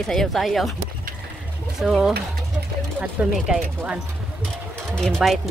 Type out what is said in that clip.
Sayaw-sayaw. So adto mi kay kuan. Gi-invite.